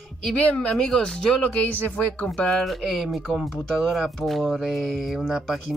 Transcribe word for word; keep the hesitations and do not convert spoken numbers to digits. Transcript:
Y bien, amigos, yo lo que hice fue comprar eh, mi computadora por eh, una página.